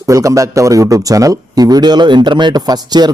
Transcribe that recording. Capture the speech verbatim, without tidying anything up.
Welcome back to our YouTube channel. ఈ వీడియోలో intermediate first year.